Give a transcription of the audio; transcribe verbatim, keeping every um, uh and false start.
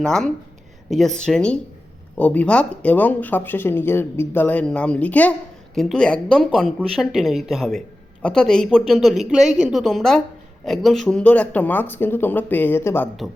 নাম, নিজের শ্রেণী ও বিভাগ এবং সবশেষে নিজের বিদ্যালয়ের নাম লিখে কিন্তু একদম কনক্লুশন টেনে দিতে হবে। অর্থাৎ এই পর্যন্ত লিখলেই কিন্তু তোমরা একদম সুন্দর একটা মার্কস কিন্তু তোমরা পেয়ে যেতে বাধ্য।